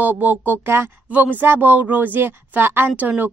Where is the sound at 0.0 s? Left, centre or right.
Right.